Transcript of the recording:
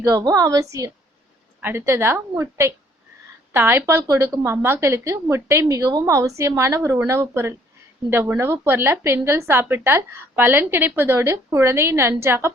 மிகவும் அவசியம். அடுத்ததா முட்டை. தாய்ப்பால் கொடுக்கும் அம்மாக்களுக்கு முட்டை மிகவும் அவசியமான ஒரு உணவுப் பொருள். இந்த உணவுப் பொருளை பெண்கள் சாப்பிட்டால் பலன் கிடைப்பதோடு குழந்தையை நன்றாக